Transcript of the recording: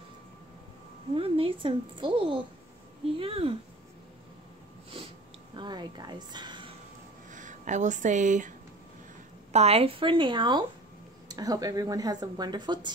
Well, nice and full. Yeah. All right, guys. I will say bye for now. I hope everyone has a wonderful